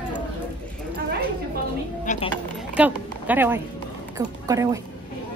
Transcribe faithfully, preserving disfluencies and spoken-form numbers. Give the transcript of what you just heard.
All right, you can follow me. Okay. Go. Go that way. Go. Go that way.